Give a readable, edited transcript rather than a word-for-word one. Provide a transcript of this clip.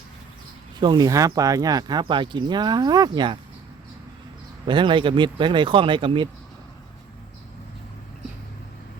ช่วงนี้หาปลายากหาปลากินยากยาก ไปทางไหนก็มิดไปทางไหนคลองไหนก็มิด